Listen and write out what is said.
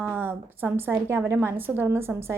സംസാരിക്കാൻ, അവരെ മനസ്സ് തുറന്ന് സംസാരിക്കാൻ.